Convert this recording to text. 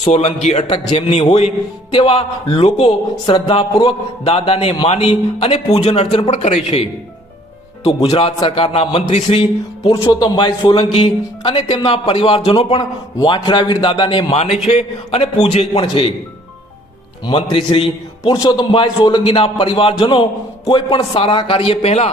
સોલંકી અટક જેમની હોય તેવા લોકો શ્રદ્ધાપૂર્વક દાદાને માની અને પૂજન અર્ચન પણ કરે છે. તો ગુજરાત સરકારના મંત્રી શ્રી પુરુષોત્તમભાઈ સોલંકી અને તેમના પરિવારજનો પણ વાછડાવીર દાદાને માને છે અને પૂજે પણ છે. મંત્રી શ્રી પુરુષોત્તમભાઈ સોલંકીના પરિવારજનો કોઈ પણ સારા કાર્ય પહેલા.